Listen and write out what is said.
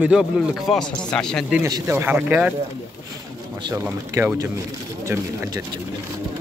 يدوبلوا القفاص هسه عشان الدنيا شتاء وحركات. ما شاء الله متكاوي جميل جميل عن جد جميل.